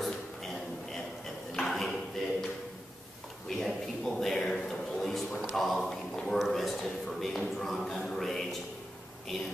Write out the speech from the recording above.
And at the night that we had people there, the police were called, people were arrested for being drunk, underage, and